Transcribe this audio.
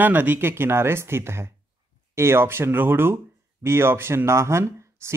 नदी के किनारे स्थित है? A option Rohru, B option Nahan, C.